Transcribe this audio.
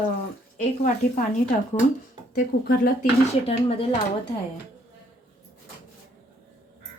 एक वाटी पाणी टाकून ते कुकरला 3 शिट्यांमध्ये लावत आहे.